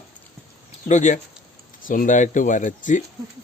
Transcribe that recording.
നോക്കിയാ, സ്വന്തമായിട്ട് വരച്ച്.